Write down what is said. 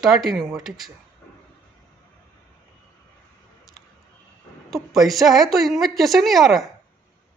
Start ही नहीं हुआ ठीक से। तो पैसा है तो इनमें कैसे नहीं आ रहा है?